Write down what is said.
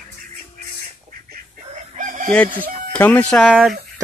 Yeah, just come inside.